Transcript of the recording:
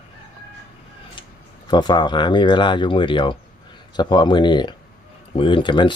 ฟ้าวๆหามีเวลาอยู่มื้อเดียว เฉพาะมื้อนี้ มื้ออื่นก็แม่น